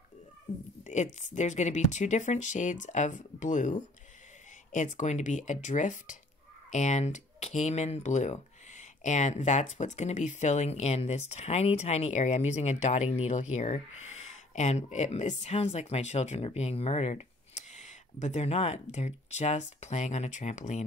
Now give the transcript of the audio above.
There's going to be two different shades of blue. It's going to be Adrift and Cayman Blue. And that's what's going to be filling in this tiny, tiny area. I'm using a dotting needle here. And it sounds like my children are being murdered, but they're not. They're just playing on a trampoline.